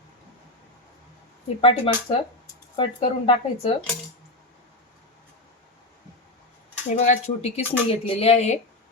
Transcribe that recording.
हे पाठीमागचं कट करून टाकायचं. हे बघा, छोटी किसणी घेतलेली आहे.